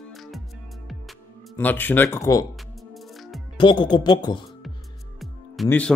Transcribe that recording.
Znači nekako Poco ko Poco. Nisam